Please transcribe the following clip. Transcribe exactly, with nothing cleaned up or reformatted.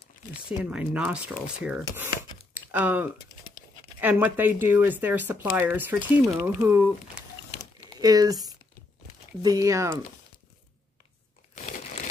You're seeing my nostrils here. Uh, and what they do is they're suppliers for Temu, who is the um,